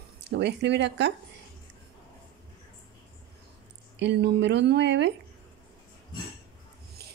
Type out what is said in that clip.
Lo voy a escribir acá. El número 9.